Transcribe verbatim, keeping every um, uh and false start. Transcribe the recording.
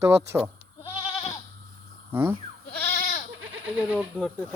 দেখতে পাচ্ছ? হুম। এই যে রোগ ধরছে।